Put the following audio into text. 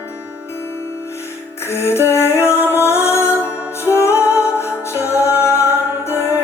그대여 먼저 잠들.